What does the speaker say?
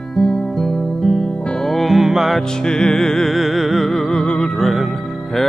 Oh, my children.